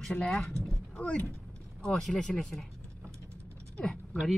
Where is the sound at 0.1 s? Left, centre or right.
Left.